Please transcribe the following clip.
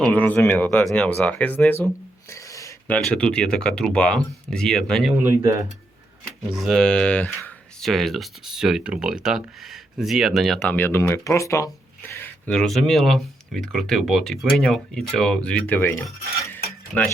Ну, зрозуміло, да, зняв захист знизу. Далі тут є така труба, з'єднання, воно йде з цією трубою. Так? З'єднання там, я думаю, просто зрозуміло. Відкрутив болтик, вийняв і цього звідти вийняв. Значить,